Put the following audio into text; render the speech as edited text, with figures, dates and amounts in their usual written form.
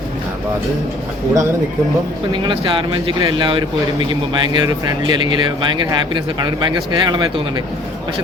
അപ്പോൾ അത് ആ കൂടെ അങ്ങനെ നിൽക്കുമ്പം ഇപ്പം നിങ്ങളെ സ്റ്റാർ മാജിക്കിൽ എല്ലാവരും ഇപ്പോൾ ഒരുമിക്കുമ്പോൾ ഭയങ്കര ഒരു ഫ്രണ്ട്ലി അല്ലെങ്കിൽ ഭയങ്കര ഹാപ്പിനെസ് കാണും, ഒരു ഭയങ്കര സ്നേഹമായി തോന്നുന്നുണ്ട്. പക്ഷെ.